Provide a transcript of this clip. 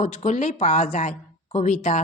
খোঁজ করলেই পাওয়া যায় কবিতা।